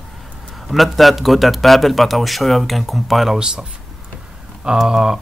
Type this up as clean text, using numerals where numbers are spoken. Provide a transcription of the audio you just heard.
I'm not that good at Babel, but I will show you how we can compile our stuff.